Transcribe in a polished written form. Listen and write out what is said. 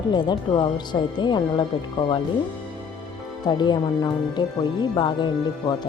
లేదా 2 అవర్స్ అయితే ఎండలో పెట్టుకోవాలి. తడి ఏమన్నా ఉంటే పోయి బాగా ఎండిపోతాయి.